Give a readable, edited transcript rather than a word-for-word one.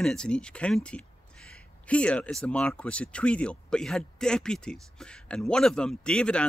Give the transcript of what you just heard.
In each county. Here is the Marquis of Tweeddale, but he had deputies, and one of them, David